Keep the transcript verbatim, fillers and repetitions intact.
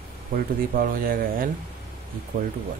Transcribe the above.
Whole to the power हो जाएगा N equal to one.